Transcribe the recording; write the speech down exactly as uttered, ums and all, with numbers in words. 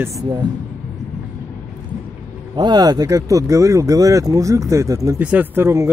А, это как тот говорил, говорят, мужик-то этот на пятьдесят втором году.